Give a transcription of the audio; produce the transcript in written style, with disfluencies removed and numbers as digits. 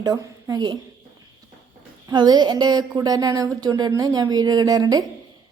കേട്ടോ. ഓക്കെ, അത് എന്റെ കൂട്ടുകാരനാണ് ചൂണ്ടിടുന്നത്. ഞാൻ വീഡിയോ ഇടാറുണ്ട്.